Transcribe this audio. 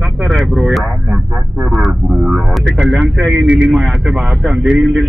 क्या कर रहा है ब्रो? क्या मजाक कर रहा है ब्रो यार। से कल्याण से आई नीलिमा, यहाँ से बाहर से अंधेरी अंधेरी।